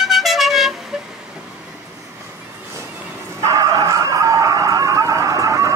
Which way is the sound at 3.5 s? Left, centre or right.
Right.